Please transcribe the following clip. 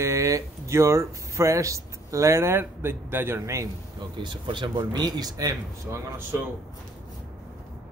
Your first letter that your name. Okay, so for example, me is M. So I'm gonna show.